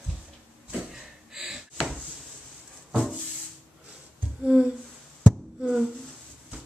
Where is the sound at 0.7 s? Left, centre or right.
Centre.